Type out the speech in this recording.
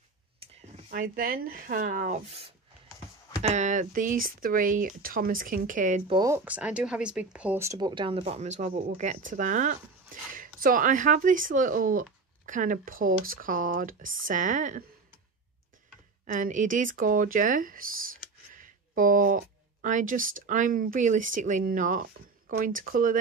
I then have these three Thomas Kinkade books. I do have his big poster book down the bottom as well, but we'll get to that. So I have this little kind of postcard set, and it is gorgeous, but I'm realistically not going to colour.